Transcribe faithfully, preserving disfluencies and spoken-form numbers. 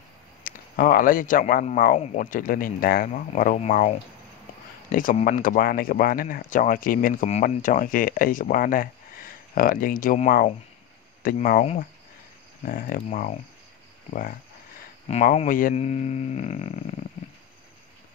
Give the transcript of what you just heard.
អឥឡូវយើងចង់បានម៉ោងបងប្អូនចុចលើនេះដដែលមកមករកម៉ោងនេះ comment ក៏បាននេះក៏បានដែរណាចង់ឲ្យគេមាន comment ចង់ឲ្យគេអីក៏បានដែរអឺយើងយកម៉ោងទិញម៉ោងមកណាយកម៉ោងបាទម៉ោងមាន។